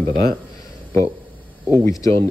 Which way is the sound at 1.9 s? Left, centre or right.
Centre.